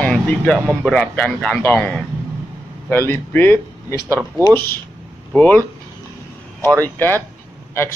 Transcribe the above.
Tidak memberatkan kantong. Velibit, Mr. Push, Bolt, Oricat, X.